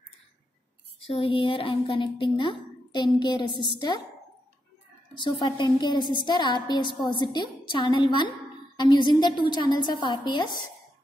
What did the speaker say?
So here I am connecting the 10K resistor. So for 10K resistor, RPS positive, channel 1, I am using the two channels of RPS.